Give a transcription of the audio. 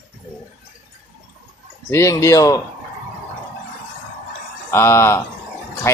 เสียอย่างเดียว ไข